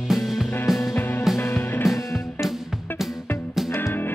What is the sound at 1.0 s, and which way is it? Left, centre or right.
Music, left.